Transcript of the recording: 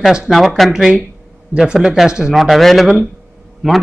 In our country, Zafirlukast is not available.